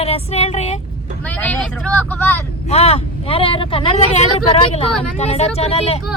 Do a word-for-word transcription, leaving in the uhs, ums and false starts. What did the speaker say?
ಹೆಸರು ಹೇಳ್ರಿ. ಹಾ, ಯಾರ್ಯಾರು ಕನ್ನಡದಾಗ ಹೇಳ್ರಿ, ಪರವಾಗಿಲ್ಲ, ನಮ್ ಕನ್ನಡ ಚಾನಲ್.